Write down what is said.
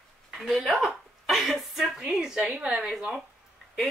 Mais là, surprise, j'arrive à la maison. Et